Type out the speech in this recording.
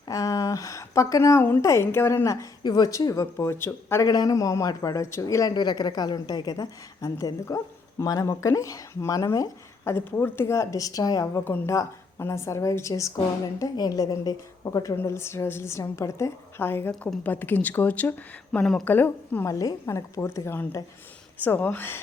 పక్కన ఉంటాయి, ఇంకెవరైనా ఇవ్వచ్చు, ఇవ్వకపోవచ్చు, అడగడానికి మొహమాట పడవచ్చు, ఇలాంటివి రకరకాలు ఉంటాయి కదా. అంతెందుకు, మన మొక్కని మనమే అది పూర్తిగా డిస్ట్రాయ్ అవ్వకుండా మనం సర్వైవ్ చేసుకోవాలంటే ఏం లేదండి, 1-2 రోజులు శ్రమ పడితే హాయిగా బతికించుకోవచ్చు. మన మొక్కలు మళ్ళీ మనకు పూర్తిగా ఉంటాయి. సో.